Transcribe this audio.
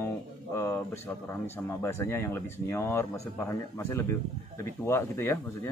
Bersilaturahmi sama bahasanya yang lebih senior, maksud pahamnya, maksudnya lebih tua gitu ya maksudnya.